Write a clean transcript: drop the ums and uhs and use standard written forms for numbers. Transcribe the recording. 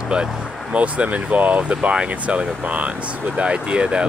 But most of them involve the buying and selling of bonds, with the idea that